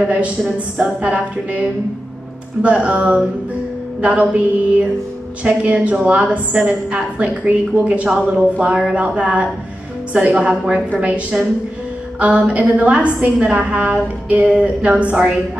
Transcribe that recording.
Devotion and stuff that afternoon. But that'll be check-in July the 7th at Flint Creek. We'll get y'all a little flyer about that so that you'll have more information. And then the last thing that I have is, no, I'm sorry.